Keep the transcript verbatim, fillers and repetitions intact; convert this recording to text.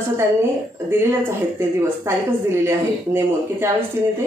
असं त्यांनी दिलेलेच आहेत ते दिवस, तारीखच दिलेली आहे नेमून की त्यावेळेस तिने ते.